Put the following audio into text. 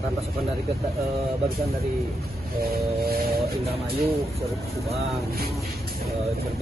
Pasokan dari barusan dari Indramayu, Subang, Cirebon.